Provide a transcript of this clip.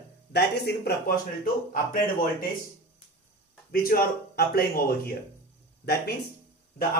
That is in proportional to applied voltage which you are applying over here. That means the